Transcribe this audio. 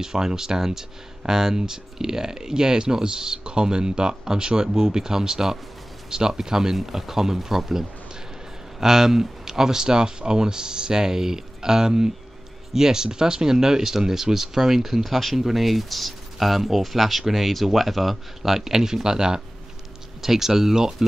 Final Stand, and yeah, it's not as common, but I'm sure it will start becoming a common problem. Other stuff I want to say, yeah, so the first thing I noticed on this was throwing concussion grenades or flash grenades or whatever, like anything like that, takes a lot